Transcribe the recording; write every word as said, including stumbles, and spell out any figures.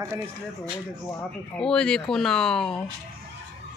इसलिए तो वो देखो वहाँ पे। वो देखो नाव।